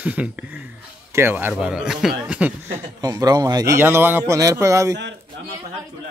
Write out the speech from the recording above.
Qué bárbaro. Con broma. Y ya no van a poner, pues, Gaby.